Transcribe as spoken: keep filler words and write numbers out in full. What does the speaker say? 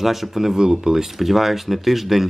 Щоб вони вилупились. Сподіваюсь, не тиждень.